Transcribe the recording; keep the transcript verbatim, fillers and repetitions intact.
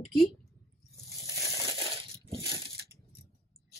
की।